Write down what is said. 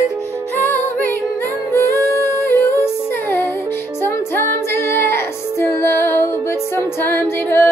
I'll remember you said sometimes it lasts in love, but sometimes it hurts.